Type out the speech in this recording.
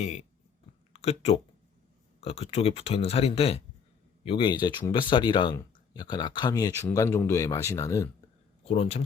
끝쪽, 그러니까 그쪽에 붙어있는 살인데, 요게 이제 중뱃살이랑 약간 아카미의 중간 정도의 맛이 나는 그런.